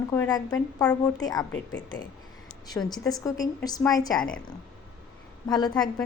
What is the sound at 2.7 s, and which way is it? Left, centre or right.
A woman's voice, centre.